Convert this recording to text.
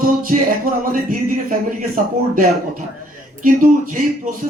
হচ্ছে এখন আমাদের ধীরে ধীরে ফ্যামিলিকে সাপোর্ট দেওয়ার কথা, কিন্তু যেই প্রসেস।